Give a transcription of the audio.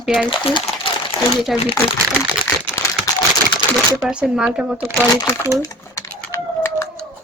BIC. এই যেটার ভিতরটা দেখতে পাচ্ছেন, মালটা কত কোয়ালিটিফুল।